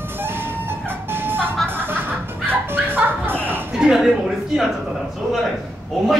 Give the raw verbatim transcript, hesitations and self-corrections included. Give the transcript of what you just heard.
いやでも俺好きになっちゃったからしょうがない。お前。